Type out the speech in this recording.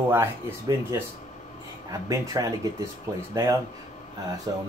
It's been just, I've been trying to get this place down. So